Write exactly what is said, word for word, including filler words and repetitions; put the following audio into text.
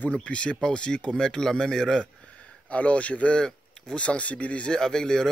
Vous ne puissiez pas aussi commettre la même erreur. Alors, je vais vous sensibiliser avec l'erreur.